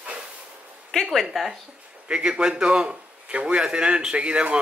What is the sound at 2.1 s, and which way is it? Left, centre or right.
A man's voice, centre.